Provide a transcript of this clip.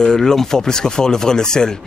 L'homme fort plus que fort, le vrai, le sel.